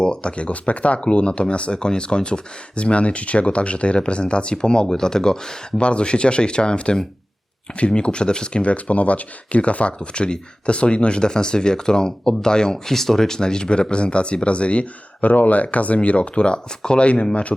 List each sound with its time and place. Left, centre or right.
0.0 s speech: left
5.7 s speech: left
8.6 s speech: left
15.2 s speech: left